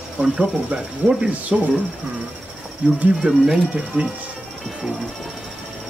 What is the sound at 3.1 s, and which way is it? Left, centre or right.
Speech, centre.